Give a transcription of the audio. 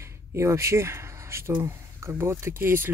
И вообще, что как бы вот такие есть люди.